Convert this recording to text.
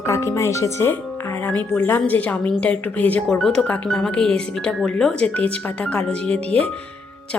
কাকিমা এসেছে আর আমি বললাম যে চাউমিনটা একটু ভেজে করব, তো কাকিমা আমাকে এই রেসিপিটা বললো যে তেজপাতা কালো জিরে দিয়ে।